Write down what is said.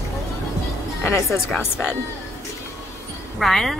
And it says grass-fed. Ryan and